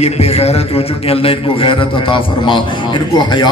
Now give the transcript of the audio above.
ये बेगैरत हो चुके हैं, अल्लाह इनको गैरत अता फरमा, इनको हया।